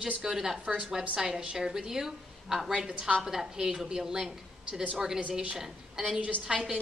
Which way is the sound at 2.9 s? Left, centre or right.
Right.